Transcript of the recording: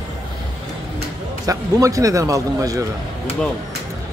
Sen bu makineden mi aldın majörü? Bundan aldım.